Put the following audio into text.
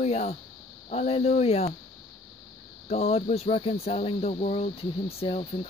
Alleluia. God was reconciling the world to himself in